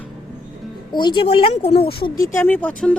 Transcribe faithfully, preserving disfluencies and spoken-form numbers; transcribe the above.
ওই যে বললাম কোনো ওষুধ দিতে আমি পছন্দ।